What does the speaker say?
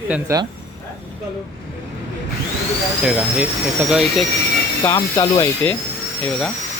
त्यांचा. हे बघा, हे हे सगळं इथे काम चालू आहे इथे. हे बघा.